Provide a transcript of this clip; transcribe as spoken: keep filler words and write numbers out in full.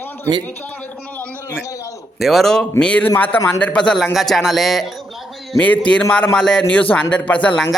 మీ news channel పెట్టుకున్న వాళ్ళు అందరూ లంగలు కాదు. ఎవరు? మీది మాత్రం హండ్రెడ్ పర్సెంట్ లంగా ఛానలే. మీ Teenmar Mallayya news hundred percent లంగా.